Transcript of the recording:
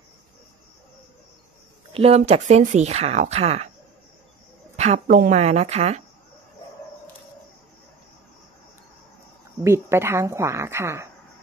เริ่มจากเส้นสีขาวค่ะ พับลงมานะคะ บิดไปทางขวาค่ะ